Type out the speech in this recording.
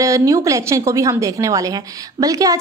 New collection को भी हम देखने वाले हैं। बल्कि आज।